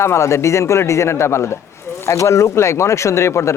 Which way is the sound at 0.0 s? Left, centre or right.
Left.